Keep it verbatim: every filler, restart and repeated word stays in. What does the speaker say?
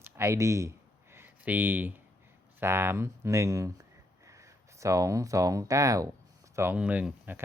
ไอ ดี สี่ สาม หนึ่ง สอง สอง เก้า สอง หนึ่งนะครับ